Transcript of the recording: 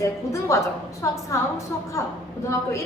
고등과정, 수학 3, 수학 고등학교.